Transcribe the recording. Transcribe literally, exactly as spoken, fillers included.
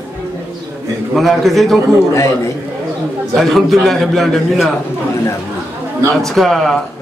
Magnaraka zay donc, alhamdulillah rabbil alamin, atsika.